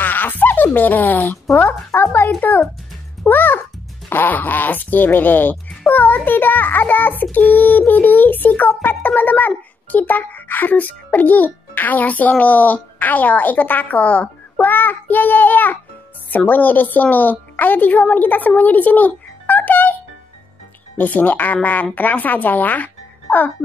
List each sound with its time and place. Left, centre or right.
0.0 s a child's voice: left
21.0 s a child's voice: left